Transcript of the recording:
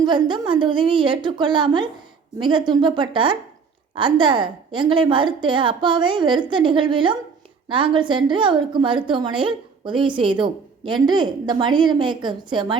வந்தும் அந்த உதவியை ஏற்றுக்கொள்ளாமல் மிக துன்பப்பட்டார். அந்த எங்களை மறுத்து அப்பாவை வெறுத்த நிகழ்விலும் நாங்கள் சென்று அவருக்கு மருத்துவமனையில் உதவி செய்தோம் என்று இந்த மனிதநேய.